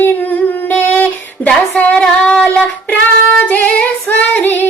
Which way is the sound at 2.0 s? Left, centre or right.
Centre.